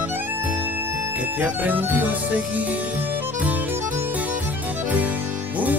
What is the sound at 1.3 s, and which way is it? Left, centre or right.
Music, right.